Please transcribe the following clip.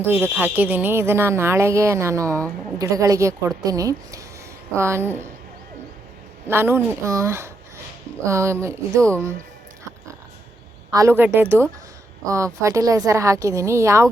ಇದಕ್ಕೆ ಹಾಕಿದ್ದೀನಿ. ಇದನ್ನು ನಾಳೆಗೆ ನಾನು ಗಿಡಗಳಿಗೆ ಕೊಡ್ತೀನಿ. ನಾನು ಇದು ಆಲೂಗಡ್ಡೆದು ಫರ್ಟಿಲೈಸರ್ ಹಾಕಿದ್ದೀನಿ. ಯಾವ.